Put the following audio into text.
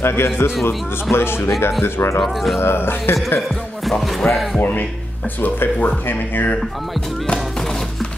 I guess this was the display shoe. They got this right off the rack for me. Let's see what paperwork came in here. I might just be in my feelings.